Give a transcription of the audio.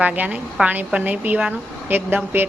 વાગ્યા નહીં, પાણી પણ નહીં પીવાનું, એકદમ પેટ.